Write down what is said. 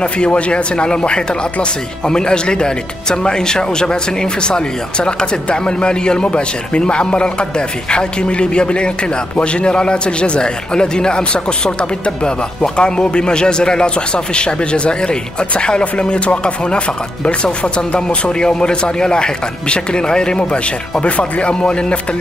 في واجهة على المحيط الأطلسي، ومن أجل ذلك تم إنشاء جبهة انفصالية تلقت الدعم المالي المباشر من معمر القذافي حاكم ليبيا بالانقلاب وجنرالات الجزائر الذين أمسكوا السلطة بالدبابة وقاموا بمجازر لا تحصى في الشعب الجزائري. التحالف لم يتوقف هنا فقط، بل سوف تنضم سوريا وموريتانيا لاحقا بشكل غير مباشر، وبفضل أموال النفط.